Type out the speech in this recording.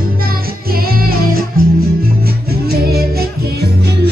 Que me dejes.